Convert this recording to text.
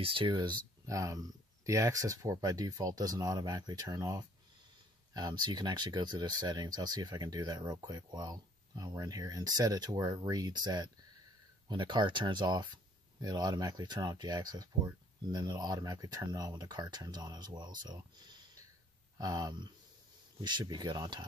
These two is the AccessPort by default doesn't automatically turn off. So you can actually go through the settings. I'll see if I can do that real quick while we're in here and set it to where it reads that when the car turns off, it'll automatically turn off the AccessPort, and then it'll automatically turn it on when the car turns on as well. So we should be good on time.